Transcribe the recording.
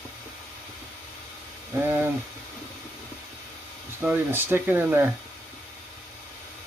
And it's not even sticking in there.